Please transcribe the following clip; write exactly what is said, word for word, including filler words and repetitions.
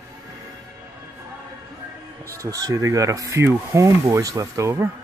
I still see they got a few homeboys left over.